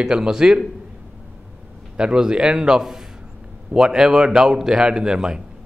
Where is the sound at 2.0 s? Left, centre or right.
Centre.